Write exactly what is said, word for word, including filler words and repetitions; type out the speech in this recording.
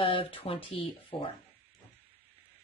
Of twenty-four.